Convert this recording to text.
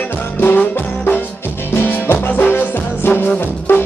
Cubana, no pasa esta.